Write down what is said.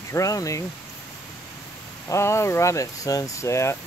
Droning. All right at sunset.